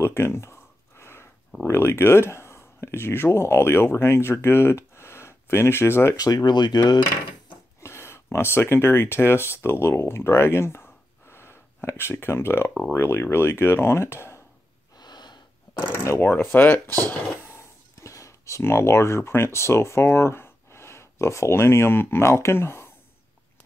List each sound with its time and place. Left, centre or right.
0.0 s a sound: left
1.6 s speech: left
6.1 s speech: left
7.8 s speech: left
15.0 s gasp: left
16.2 s speech: left
17.5 s a sound: left
18.6 s speech: left